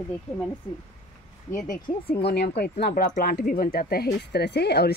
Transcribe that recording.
देखिए मैंने ये देखिए सिंगोनियम का इतना बड़ा प्लांट भी बन जाता है इस तरह से। और